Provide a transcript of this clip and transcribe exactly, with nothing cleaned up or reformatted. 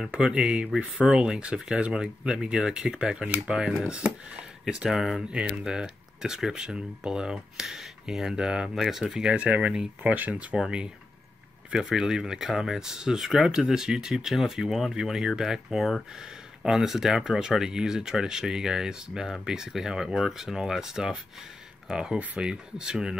And put a referral link, so if you guys wanna let me get a kickback on you buying this, it's down in the description below. And uh, like I said, if you guys have any questions for me, feel free to leave in the comments. Subscribe to this YouTube channel if you want. If you want to hear back more on this adapter, I'll try to use it, try to show you guys uh, basically how it works and all that stuff. Uh, hopefully soon enough.